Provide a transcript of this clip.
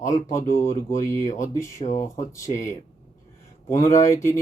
অল্পদূর গড়িয়ে অদৃশ্য হচ্ছে। পুনরায় তিনি।